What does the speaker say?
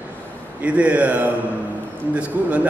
இது இந்த ஸ்கூல் வந்து.